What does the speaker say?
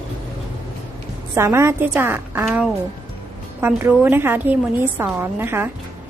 สามารถที่จะเอา ความรู้นะคะที่โมนี่สอนนะคะ